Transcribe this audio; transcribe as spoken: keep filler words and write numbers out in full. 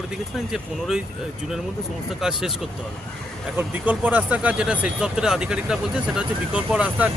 দিয়েছিলেন যে পনেরোই জুনের মধ্যে সমস্ত কাজ শেষ করতে হবে। এখন বিকল্প রাস্তার কাজ যেটা সেচ দপ্তরের আধিকারিকরা বলছে, সেটা হচ্ছে বিকল্প রাস্তা।